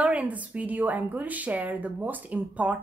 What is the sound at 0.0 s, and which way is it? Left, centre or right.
A woman's voice, right.